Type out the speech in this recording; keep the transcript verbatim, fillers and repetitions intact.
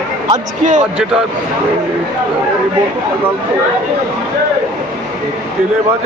আজকে আর যেটা এ, বলবো তেলে ভাজা।